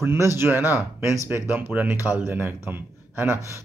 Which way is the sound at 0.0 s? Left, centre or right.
Right.